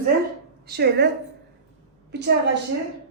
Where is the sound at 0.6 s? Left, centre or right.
Right.